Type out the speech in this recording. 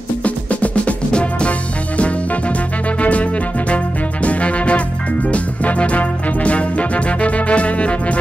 (no speech)